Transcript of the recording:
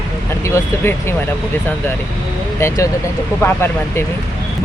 आणि ती वस्तू भेटली मला पोलिसांद्वारे. त्यांच्याबद्दल त्यांचे खूप आभार मानते मी.